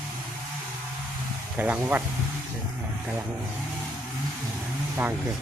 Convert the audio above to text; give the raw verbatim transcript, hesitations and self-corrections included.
กำลังวัด กำลัง สร้างเครือ